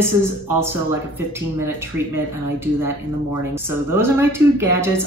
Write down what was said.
This is also like a 15-minute treatment, and I do that in the morning. So those are my two gadgets.